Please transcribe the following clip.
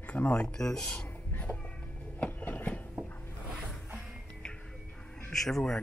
Kind of like this. Just everywhere I